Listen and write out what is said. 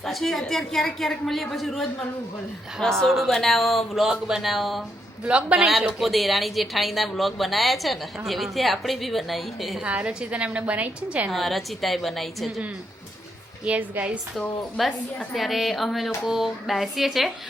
પછી અત્યારે ક્યારેક ક્યારેક મળીએ, પછી રોજ મળવું પડે. રસોડું બનાવો, બ્લોગ બનાવો. બ્લોગ બનાવી. ઘણા લોકો દેરાણી જેઠાણીના બ્લોગ બનાવ્યા છે ને, એવી રીતે આપણે બી બનાવીએ. હા, રચિતાને એમણે બનાવી છે ને ચેનલ. હા, રચિતાએ બનાવી છે. યસ ગાઈસ, તો બસ અત્યારે અમે લોકો બેસીએ છીએ.